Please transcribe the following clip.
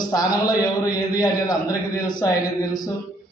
స్థానంలో ఎవరు ఏది అనేది అందరికీ తెలుసు, ఆయనకు తెలుసు.